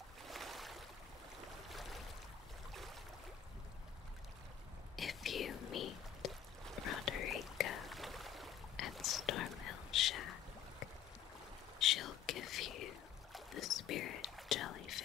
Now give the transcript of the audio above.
If you meet Roderika at Stormhill Shack, she'll give you the spirit jellyfish.